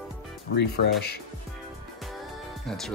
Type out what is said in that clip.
Refresh. That's